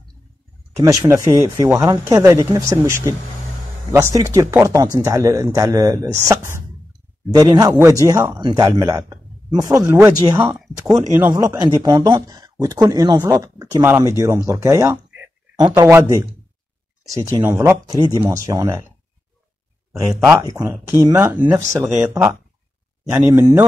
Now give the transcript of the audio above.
كما شفنا في وهران كذلك نفس المشكل، la structure portante نتاع السقف دايرينها واجهه نتاع الملعب. المفروض الواجهة تكون une enveloppe indépendante وتكون une enveloppe كيما راهم يديروهم دركايا en 3D، c'est une enveloppe tridimensionnelle، غطاء يكون كيما نفس الغطاء، يعني من نوع.